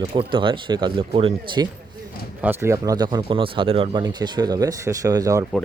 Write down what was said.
করতে হয় সেই কাজগুলো করে নিচ্ছি। ফার্স্টলি আপনারা যখন কোনো ছাদের রড বান্ডিং শেষ হয়ে যাবে, শেষ হয়ে যাওয়ার পরে।